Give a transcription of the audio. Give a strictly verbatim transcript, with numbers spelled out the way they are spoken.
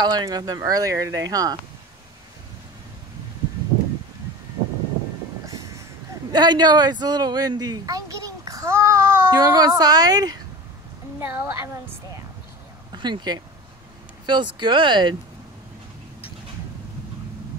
Coloring with them earlier today, huh? I know, it's a little windy. I'm getting cold. You wanna go inside? No, I want to stay out here. Okay. Feels good.